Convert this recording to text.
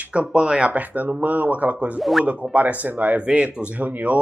Campanha, apertando mão, aquela coisa toda, comparecendo a eventos, reuniões.